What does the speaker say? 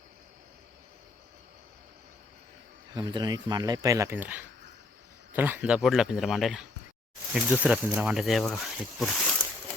बघा मित्रांनो, एक मांडलाय पहिला पिंजरा. चला जा पुढला पिंजरा मांडायला. एक दुसरा पिंजरा मांडायचा आहे बघा एक पुढं.